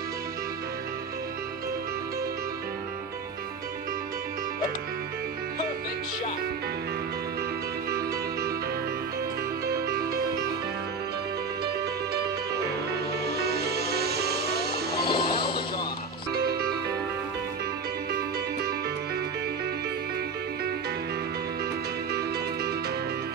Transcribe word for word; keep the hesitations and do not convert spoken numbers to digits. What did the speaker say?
Perfect shot. Albatross.